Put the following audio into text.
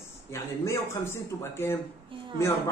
يعني ال 150 تبقى كام؟